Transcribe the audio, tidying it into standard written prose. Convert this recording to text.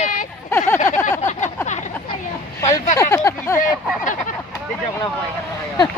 Palpak ako, visit! Di joke lang po, ingat po kayo.